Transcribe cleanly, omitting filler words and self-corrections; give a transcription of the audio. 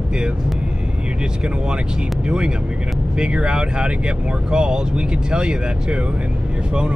You're just going to want to keep doing them. You're going to figure out how to get more calls. We could tell you that too, and your phone.